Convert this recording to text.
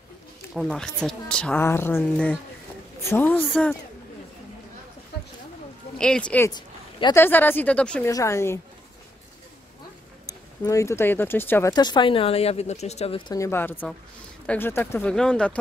Ona chce czarny. Co za... Idź, idź. Ja też zaraz idę do przymierzalni. No i tutaj jednoczęściowe. Też fajne, ale ja w jednoczęściowych to nie bardzo. Także tak to wygląda.